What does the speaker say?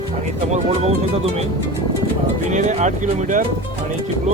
आणि समोर बोर्ड बघू शकता तुम्ही, विन्हेरे 8 किलोमीटर आणि चिपळूण.